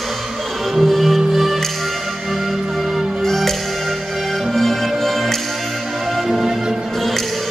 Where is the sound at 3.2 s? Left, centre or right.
Centre.